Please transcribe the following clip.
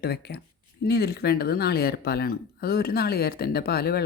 വെക്കാം. ഇനി ഇതിലേക്ക് വേണ്ടത് നാളികേരപ്പാലാണ്. അത് ഒരു നാളികേരത്തിന്റെ പാല്.